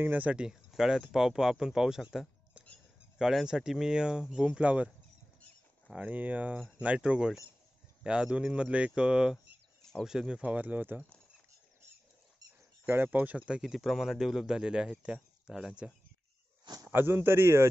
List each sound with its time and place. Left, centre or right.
0.0 s speech: right
0.5 s speech: centre
5.9 s speech: centre
12.8 s speech: right
13.5 s speech: centre
16.8 s speech: right